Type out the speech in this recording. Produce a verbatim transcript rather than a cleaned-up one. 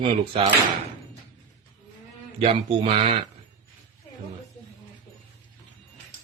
มือลูกสาว ยำปูม้า